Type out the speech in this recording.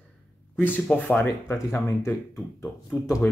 Qui si può fare praticamente tutto, tutto quello.